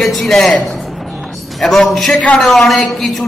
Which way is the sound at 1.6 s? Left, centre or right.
Centre.